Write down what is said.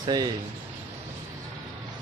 Same.